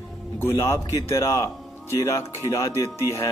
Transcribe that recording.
गुलाब की तरह चेहरा खिला देती है।